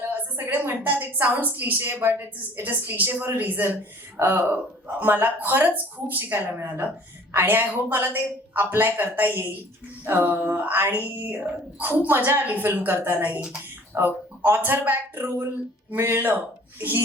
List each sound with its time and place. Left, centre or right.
0.0 s a woman's voice: right